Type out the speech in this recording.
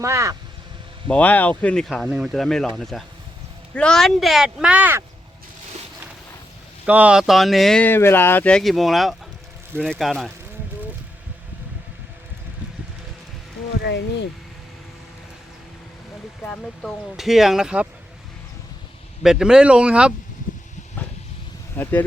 มาก บอกว่าให้เอาขึ้นอีกขาหนึ่งมันจะได้ไม่ร้อนนะจ๊ะ ร้อนแดดมาก ก็ตอนนี้เวลาเจ๊กี่โมงแล้ว ดูนาฬิกาหน่อย ไม่รู้ พูดอะไรนี่ นาฬิกาไม่ตรง เที่ยงนะครับ เบ็ดจะไม่ได้ลงครับ นะเจ๊